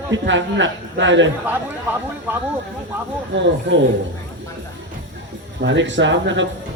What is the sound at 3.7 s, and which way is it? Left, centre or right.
Speech, right.